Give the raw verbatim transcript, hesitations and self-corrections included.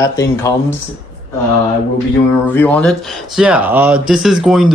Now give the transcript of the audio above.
That thing comes, uh, we'll be doing a review on it. So yeah, uh, this is going to